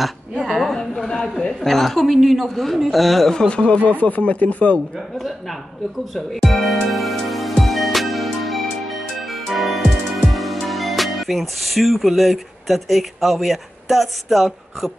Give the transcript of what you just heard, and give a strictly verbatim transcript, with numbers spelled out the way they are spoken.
Ja. Dan heb ik nog een iPad. En wat kom je nu nog doen? Nu? Uh, voor, voor, voor, voor, voor mijn telefoon. Wat, nou, dat komt zo. Ik vind het super leuk dat ik alweer dat staan.